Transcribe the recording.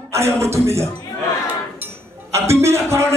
Arĩ o mũtumia. Atumia korwo.